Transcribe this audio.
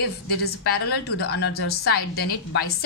If it is parallel to the another side, then it bisects.